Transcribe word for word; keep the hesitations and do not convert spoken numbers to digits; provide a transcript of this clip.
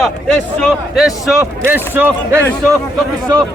দেড়শো দেড়শো দেড়শো দেড়শো চব্বিশশো।